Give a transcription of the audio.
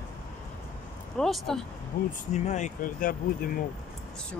Просто. Будь снимай, когда будем. Все.